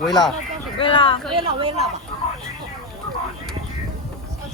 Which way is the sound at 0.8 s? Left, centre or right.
Centre.